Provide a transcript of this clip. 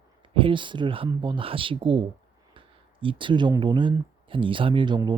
헬스를 한번 하시고 이틀 정도는 한 2, 3일 정도.